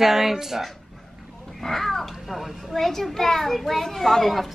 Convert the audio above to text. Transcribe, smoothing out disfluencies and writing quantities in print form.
Don't. Where's your bell? Where's Father will have to.